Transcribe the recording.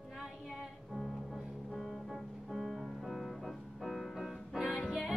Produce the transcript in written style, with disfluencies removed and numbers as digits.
Not yet. Not yet.